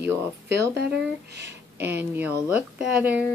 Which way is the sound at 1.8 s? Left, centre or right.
Centre.